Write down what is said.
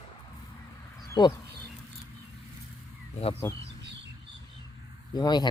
โอ้ นี่ครับผม มีห้อย